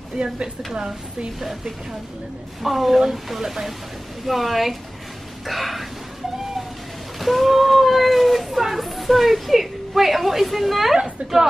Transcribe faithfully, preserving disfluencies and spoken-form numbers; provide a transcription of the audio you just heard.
The other bit's the glass, so you put a big candle in it. You Oh. Put it on the floor like by your side. My God. Guys, that's so cute. Wait, and what is in there? That's the glass.